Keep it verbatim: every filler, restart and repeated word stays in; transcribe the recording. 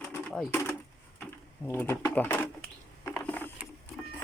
Ay, hulog pa.